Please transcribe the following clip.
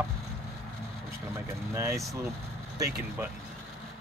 We're just gonna make a nice little bacon button.